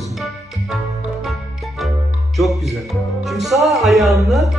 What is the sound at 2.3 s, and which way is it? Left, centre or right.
Music, centre.